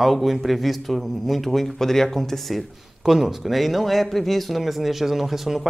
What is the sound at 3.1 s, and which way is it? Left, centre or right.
Speech, centre.